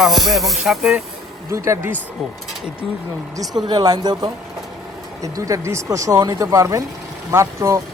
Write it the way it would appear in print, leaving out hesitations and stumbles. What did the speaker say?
হবে এবং সাথে দুইটা ডিস্কো, এই দুই ডিস্কো দুইটা লাইন দেও তো, এই দুইটা ডিস্কো সহ নিতে পারবেন মাত্র।